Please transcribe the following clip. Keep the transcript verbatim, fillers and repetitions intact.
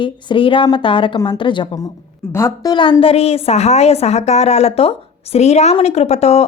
శ్రీరామ తారక మంత్ర జపము. భక్తులందరి సహాయ సహకారాలతో శ్రీరాముని కృపతో.